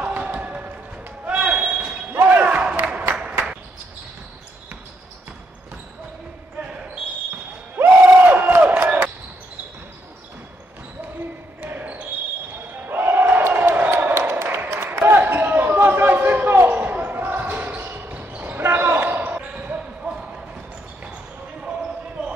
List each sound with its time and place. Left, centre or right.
0.0 s a sound: right
1.2 s basketball bounce: right
2.3 s a sound: right
7.8 s crowd: right
11.6 s basketball bounce: right
12.8 s battle cry: right
13.8 s basketball bounce: right
15.3 s a sound: right
18.1 s basketball bounce: right
18.6 s basketball bounce: right
19.5 s basketball bounce: centre